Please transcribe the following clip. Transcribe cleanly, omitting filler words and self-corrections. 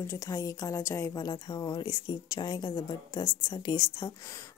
जो था ये काला चाय वाला था और इसकी चाय का ज़बरदस्त सा टेस्ट था।